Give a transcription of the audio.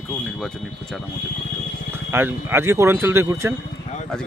নির্বাচনী প্রচার আমাদের করতে হচ্ছে। আজকে কোন অঞ্চল দিয়ে ঘুরছেন? আজকে।